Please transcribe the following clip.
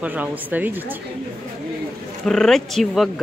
Пожалуйста, видите? Противогаз.